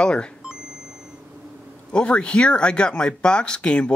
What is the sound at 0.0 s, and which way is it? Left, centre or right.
Speech, centre.